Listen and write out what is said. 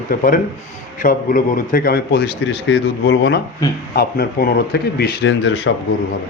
পারেন। সবগুলো গরু থেকে আমি 25-30 কেজি দুধ বলবো না, আপনার 15 থেকে 20 রেঞ্জের সব গরু হবে।